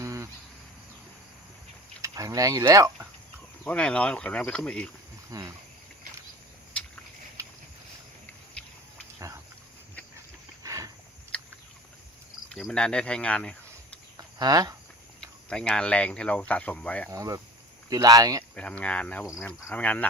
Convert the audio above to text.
แข็งแรงอยู่แล้ว ก็แน่นอนแข็งแรงไปขึ้นมาอีก เดี๋ยวไม่นานได้ใช้งานเนี่ย ฮะ ใช้งานแรงที่เราสะสมไว้อะ อ๋อ แบบกีฬาอย่างเงี้ย ไปทำงานนะครับผม ทำงานหนัก